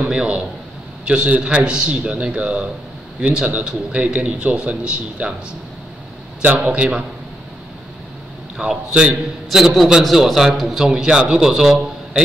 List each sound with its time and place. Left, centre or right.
0.1 s a man's voice: centre
6.4 s a man's voice: right
8.5 s a man's voice: centre